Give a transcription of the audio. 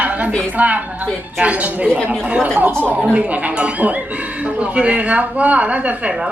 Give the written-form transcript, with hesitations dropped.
แล้วก็เดี๋ยวกล้ามนะครับ เฟซ กล้ามต้องดึง เอ็มเนี่ยเขาว่าแต่งรูปสวย ต้องดึงเหรอครับขอโทษ โอเคครับก็น่าจะเสร็จแล้ว